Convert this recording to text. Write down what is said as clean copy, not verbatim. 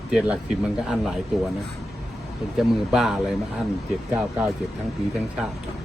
7หลักสิบมันก็อั้นหลายตัวนะ เป็นเจ้ามือบ้าอะไรมาอั้น7997ทั้งปีทั้งชาติ